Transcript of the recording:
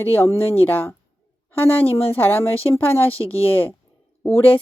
없느니라. 하나님은 사람을 심판하시기에 오래.